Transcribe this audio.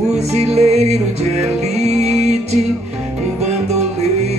Fuzileiro de elite, um bandoleiro.